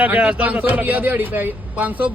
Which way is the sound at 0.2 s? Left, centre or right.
Right.